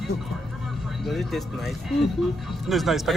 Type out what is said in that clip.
Does it taste nice? No, it's nice.